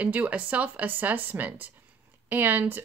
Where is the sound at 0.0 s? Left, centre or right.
Right.